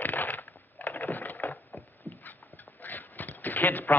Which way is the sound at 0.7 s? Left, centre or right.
Left.